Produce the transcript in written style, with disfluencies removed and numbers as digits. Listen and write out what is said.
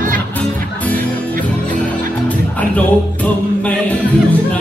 I know a man who's